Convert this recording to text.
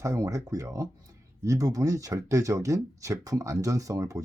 사용을 했고요. 이 부분이 절대적인 제품 안전성을